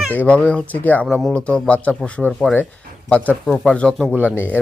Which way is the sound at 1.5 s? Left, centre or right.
Left.